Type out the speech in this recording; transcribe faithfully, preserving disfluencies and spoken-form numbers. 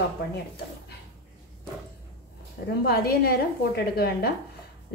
பண்ணி எடுத்துடலாம். ரொம்ப அதிக நேரம் போட்டு எடுக்க வேண்டாம்.